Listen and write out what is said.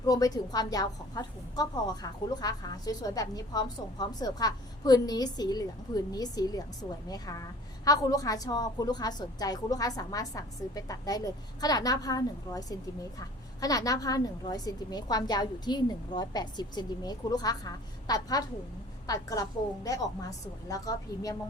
รวมไปถึงความยาวของผ้าถุงก็พอค่ะ คุณลูกค้าคะสวยๆแบบนี้พร้อมส่งพร้อมเสิร์ฟค่ะ ผืนนี้สีเหลืองผืนนี้สีเหลืองสวยไหมคะ ถ้าคุณลูกค้าชอบ คุณลูกค้าสนใจ คุณลูกค้าสามารถสั่งซื้อไปตัดได้เลย ขนาดหน้าผ้า 100เซนติเมตรค่ะ ขนาดหน้าผ้า 100เซนติเมตรความยาวอยู่ที่ 180เซนติเมตรคุณลูกค้าคะตัดผ้าถุง ตัดกระโปรงได้ออกมาสวยแล้วก็พรีเมียม.